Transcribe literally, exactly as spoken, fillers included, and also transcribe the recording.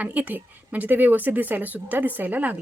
आणि इथे, म्हणजे ते व्यवस्थित दिसायला सुद्धा दिसायला लागले.